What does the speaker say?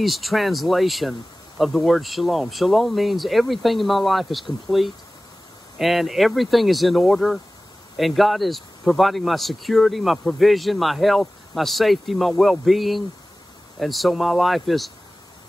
Translation of the word shalom. Shalom means everything in my life is complete and everything is in order, and God is providing my security, my provision, my health, my safety, my well-being. And so my life is